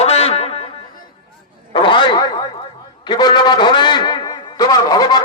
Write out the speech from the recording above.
ভাই কি বললো মাধবী? তোমার ভগবান।